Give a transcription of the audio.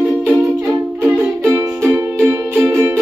你睁开了双眼。